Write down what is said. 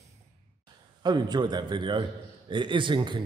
Hope you enjoyed that video. It is in